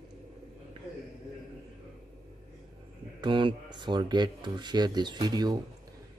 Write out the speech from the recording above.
Don't forget to share this video.